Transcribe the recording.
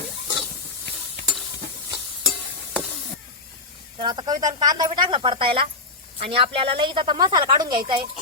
तर आता कविता कांदा बी टाकला परतायला आणि आपल्याला लगेच आता मसाला काढून घ्यायचा आहे.